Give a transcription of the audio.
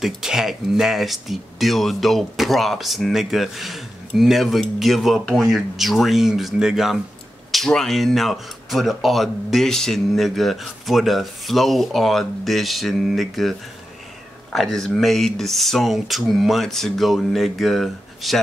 The Cack Nasty Dildo props, nigga. Never give up on your dreams, nigga. I'm trying out for the audition, nigga. For the flow audition, nigga. I just made this song 2 months ago, nigga. Shout